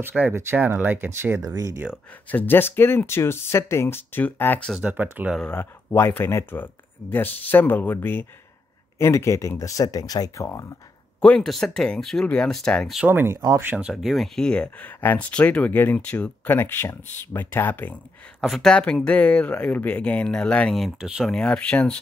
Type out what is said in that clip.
Subscribe the channel, like and share the video. So just get into settings to access that particular Wi-Fi network. This symbol would be indicating the settings icon. Going to settings, you'll be understanding so many options are given here, and straight away get into connections by tapping. After tapping there, you'll be again landing into so many options.